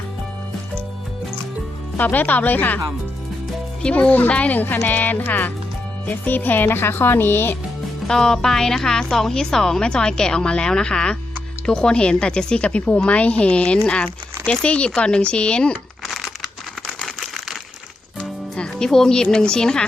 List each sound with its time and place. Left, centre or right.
2.0 s speech: left
3.8 s a woman's voice: centre
4.6 s speech: left
8.0 s a woman's voice: centre
16.0 s crumpling: centre
16.8 s a sound: centre
17.2 s a sound: centre
18.2 s music: centre